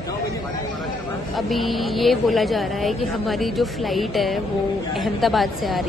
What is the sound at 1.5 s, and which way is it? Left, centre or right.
A woman's voice, centre.